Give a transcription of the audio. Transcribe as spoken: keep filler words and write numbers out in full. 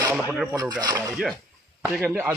तल्लोपट्टि र पल्लोपट्टि आएको गाडी क्या। त्यही कारणले आज।